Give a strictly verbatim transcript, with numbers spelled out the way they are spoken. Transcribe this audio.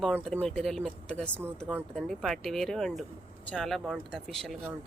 బాగుంటుంది. మెటీరియల్ మెత్తగా స్మూత్గా ఉంటుందండి. Party wear and చాలా బాగుంటుంది, అఫీషియల్గా ఉంటుంది.